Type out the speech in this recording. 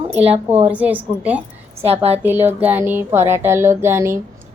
ఇలా కూర చేసుకుంటే చపాతీలోకి కానీ పరోటాల్లోకి కానీ.